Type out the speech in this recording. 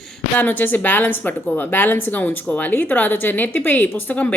దాన్ని వచ్చేసి బ్యాలెన్స్గా ఉంచుకోవాలి. తర్వాత వచ్చే నెత్తిపై పుస్తకం.